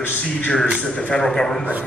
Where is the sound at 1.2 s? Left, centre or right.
Centre.